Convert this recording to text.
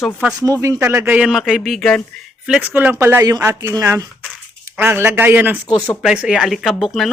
So fast moving talaga yan, mga kaibigan. Flex ko lang pala yung aking lagayan ng school supplies ay alikabok na, no?